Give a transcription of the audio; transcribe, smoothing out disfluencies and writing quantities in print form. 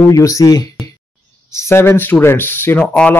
You see 7 students, you know, all